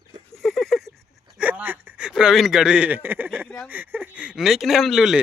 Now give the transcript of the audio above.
Pravin Gadhvi. Nickname Luli.